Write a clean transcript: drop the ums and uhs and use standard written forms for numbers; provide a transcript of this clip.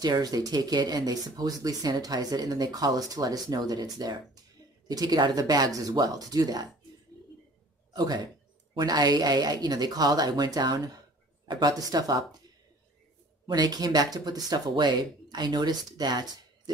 They take it and they supposedly sanitize it, and then they call us to let us know that it's there. They take it out of the bags as well to do that. Okay. When I they called, I went down, I brought the stuff up. When I came back to put the stuff away, I noticed that